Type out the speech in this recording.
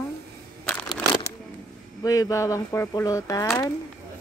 Boy bawang for pulutan.